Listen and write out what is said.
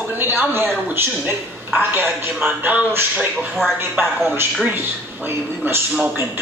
Nigga, I'm here with you, nigga. I gotta get my dome straight before I get back on the streets. We been smoking.